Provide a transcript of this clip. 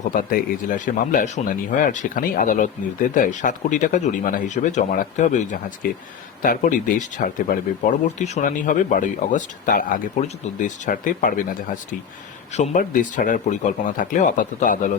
মুখোপাধ্যায় এজলাসে মামলার শুনানি হয়, আর সেখানেই আদালত নির্দেশ দেয় 7 কোটি টাকা জরিমানা হিসেবে জমা রাখতে হবে ওই জাহাজকে, তারপরই দেশ ছাড়তে পারবে। পরবর্তী শুনানি হবে 12ই অগস্ট, তার আগে পর্যন্ত দেশ ছাড়তে পারবে না জাহাজটি। সোমবার দেশ ছাড়ার পরিকল্পনা থাকলেও আপাতত আদালত।